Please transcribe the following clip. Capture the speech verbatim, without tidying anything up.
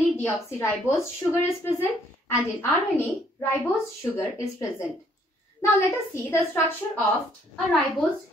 Deoxyribose sugar is present, and in R N A, ribose sugar is present. Now let us see the structure of a ribose